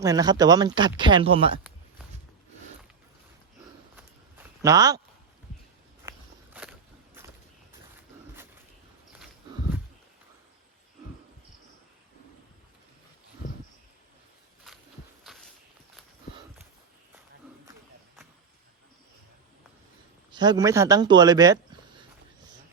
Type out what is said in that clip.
เลยนะครับ แต่ว่ามันกัดแขนผมอะ น้อง ใช่กูไม่ทันตั้งตัวเลยเบส